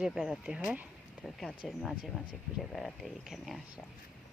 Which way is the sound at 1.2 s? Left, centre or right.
Centre.